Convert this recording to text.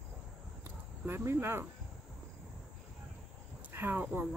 Let me know how or